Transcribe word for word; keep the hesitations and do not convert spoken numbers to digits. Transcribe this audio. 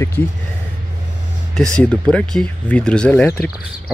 Aqui, tecido por aqui, vidros elétricos.